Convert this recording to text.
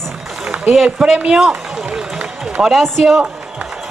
Y el premio Horacio.